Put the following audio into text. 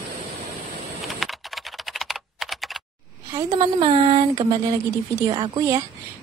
Hai teman-teman, kembali lagi di video aku ya.